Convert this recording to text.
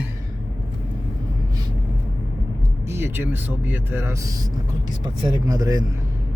I jedziemy sobie teraz na krótki spacerek nad Ryn.